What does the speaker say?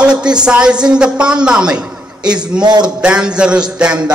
Politicizing the pandemic is more dangerous than the